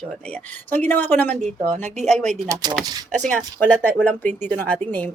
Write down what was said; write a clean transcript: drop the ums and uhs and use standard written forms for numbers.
Ayan. So, ang ginawa ko naman dito, nag-DIY din ako. Kasi nga, walang print dito ng ating name.